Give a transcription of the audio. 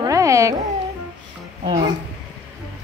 Correct. Oh.